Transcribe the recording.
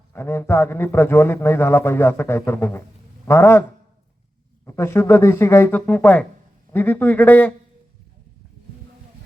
आणि यांचा अग्नी प्रज्वलित नाही झाला पाहिजे असं काहीतरी बघू. महाराज, इथं शुद्ध देशी गाईचं तूप आहे. दीदी, तू इकडे ये.